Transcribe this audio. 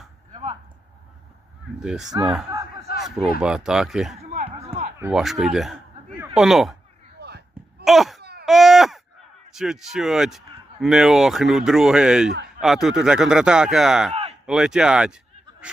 Десна. Спроба атаки. Важко йде. Оно! О! О! Чуть-чуть не охнув другий. А тут уже контратака. Летять.